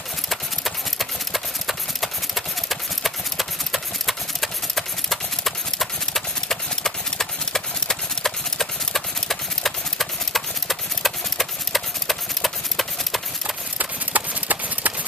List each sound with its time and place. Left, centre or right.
0.3 s clip-clop: centre
13.7 s clip-clop: right